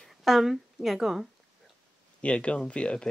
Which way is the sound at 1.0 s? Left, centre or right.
Centre.